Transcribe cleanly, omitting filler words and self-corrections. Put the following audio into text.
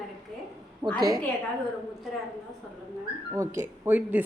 இருக்கு. ஓகே. அதுக்கு ஏதாவது ஒரு முத்திரை இருந்தால் சொல்லுங்க. Okay, white.